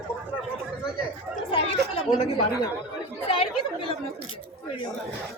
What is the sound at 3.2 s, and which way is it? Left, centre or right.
Speech, left.